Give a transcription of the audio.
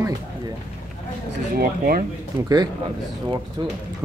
Me. Yeah. This is work one. Okay. And this is work two.